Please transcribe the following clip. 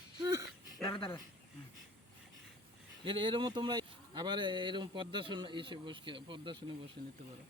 দাঁড়া দাঁড়া। এরকম তোমরা আবার এরকম পদ্মাসন এসে বসে, পদ্মাসনে বসে নিতে পারো।